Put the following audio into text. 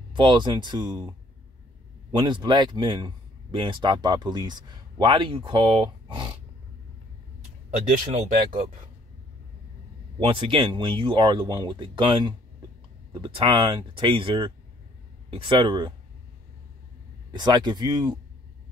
Falls into when it's black men being stopped by police, why do you call additional backup? Once again, when you are the one with the gun, the baton, the taser, etc. It's like if you